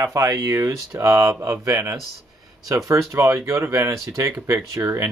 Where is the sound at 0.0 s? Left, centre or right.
Right.